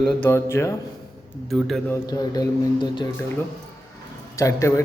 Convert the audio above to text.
হলো দরজা, দুইটা দরজা, এটা হলো মেন দরজা, এটা হলো চারটে বেড।